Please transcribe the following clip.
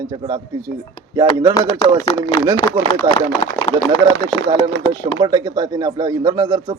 त्यांच्याकडे अतिशय या इंदिरानगरच्या वासीने मी विनंती करतोय तात्यांना, जर नगराध्यक्ष झाल्यानंतर 100% तात्याने आपल्या इंदिरानगरचं.